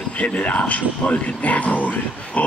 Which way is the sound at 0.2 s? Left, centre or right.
Left.